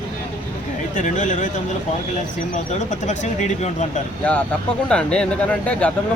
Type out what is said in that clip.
అయితే 2029లో పవన్ కళ్యాణ్ సీఎం అవుతాడు, ప్రతిపక్షంగా టీడీపీ ఉంటుంది అంటారు. యా, తప్పకుండా అండి. ఎందుకనంటే గతంలో